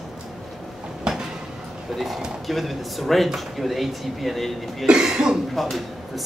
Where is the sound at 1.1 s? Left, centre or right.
Centre.